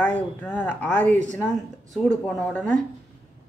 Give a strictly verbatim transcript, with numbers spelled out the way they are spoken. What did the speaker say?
காய விட்டோன்னா ஆறிடுச்சுன்னா சூடு போன உடனே.